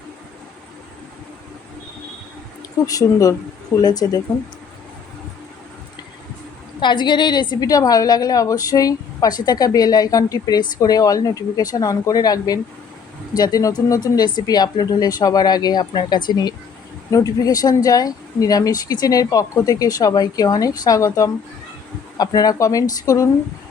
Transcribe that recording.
খুব সুন্দর ফুলেছে দেখুন। আজকের এই রেসিপিটা ভালো লাগলে অবশ্যই পাশে থাকা বেল আইকনটি প্রেস করে all notification on করে রাখবেন, যাতে নতুন নতুন রেসিপি আপলোড হলে সবার আগে আপনার কাছে নোটিফিকেশান যায়। নিরামিষ কিচেনের পক্ষ থেকে সবাইকে অনেক স্বাগতম। আপনারা কমেন্টস করুন।